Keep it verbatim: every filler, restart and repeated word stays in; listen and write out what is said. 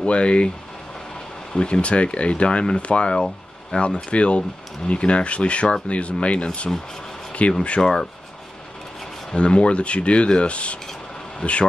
Way we can take a diamond file out in the field and you can actually sharpen these and maintenance them, keep them sharp. And the more that you do this, the sharper.